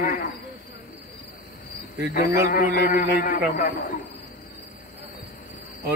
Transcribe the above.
ये जंगल टोले में नहीं करा। और।